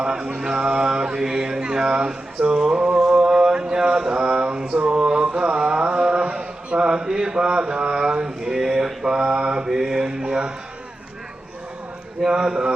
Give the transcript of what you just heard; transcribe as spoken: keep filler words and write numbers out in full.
นาภิญญาสุญญตังสุขา ปฏิปทานเกปาภิญญา ยะตั